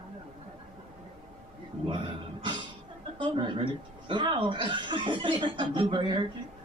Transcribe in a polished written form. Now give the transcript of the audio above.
Wow. All right, ready? Ow. Blueberry hurricane.